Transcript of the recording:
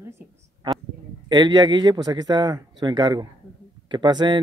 Lo hicimos. Elvia Guille, pues aquí está su encargo. Que pasen.